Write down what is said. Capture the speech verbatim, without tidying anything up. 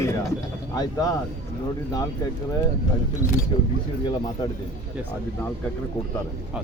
ಆಯ್ತಾ? ನೋಡಿ, ನಾಲ್ಕು ಎಕರೆ ಅದಕ್ಕೆ D C D C ಅವರಿಗೆಲ್ಲ ಮಾತಾಡಿದ್ದೀನಿ. ಅದು ನಾಲ್ಕು ಎಕರೆ ಕೊಡ್ತಾರೆ.